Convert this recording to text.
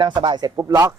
นั่งสบายเสร็จปุ๊บล็อก